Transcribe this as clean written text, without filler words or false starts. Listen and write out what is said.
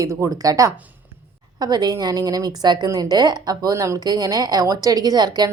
ചെയ്ത് കൊടുക്കുക കേട്ടോ. അപ്പോൾ അതേ ഞാനിങ്ങനെ മിക്സ് ആക്കുന്നുണ്ട്. അപ്പോൾ നമുക്ക് ഇങ്ങനെ ഒറ്റയടിക്ക് ചേർക്കാൻ.